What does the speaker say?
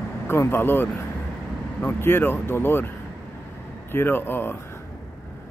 Con valor. No quiero dolor. Quiero.